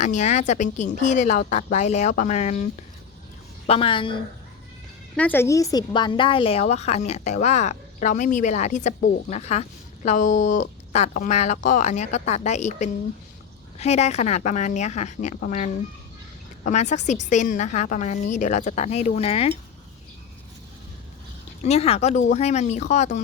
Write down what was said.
อันนี้จะเป็นกิ่งที่เราตัดไว้แล้วประมาณ น่าจะ 20 วันได้แล้วอะค่ะเนี่ยแต่ว่าเราไม่มีเวลาที่จะปลูกนะคะ เราตัดออกมาแล้วก็อันนี้ก็ตัดได้อีกเป็น ให้ได้ขนาดประมาณนี้ค่ะเนี่ยประมาณสัก10 เซนนะคะ ประมาณนี้เดี๋ยวเราจะตัดให้ดูนะ เนี่ยค่ะก็ดูให้มันมีข้อตรง